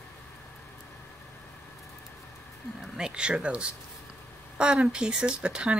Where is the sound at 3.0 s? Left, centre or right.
Centre.